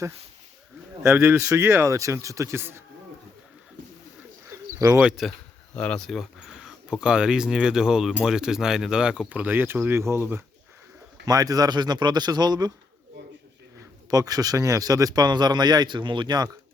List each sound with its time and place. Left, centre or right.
1.1 s speech: right
4.8 s speech: right
5.2 s speech: centre
5.7 s speech: centre
6.1 s speech: centre; by 10.4 s right
11.3 s speech: right
14.1 s speech: right